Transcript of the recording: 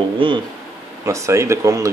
Algum na saída, como no